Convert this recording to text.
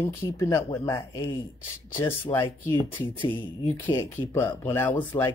Keeping up with my age, just like you, TT, you can't keep up. When I was like